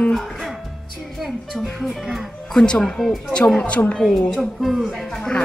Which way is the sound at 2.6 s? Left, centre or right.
Centre.